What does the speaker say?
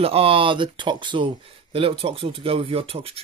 The Toxel. The little Toxel to go with your Tox.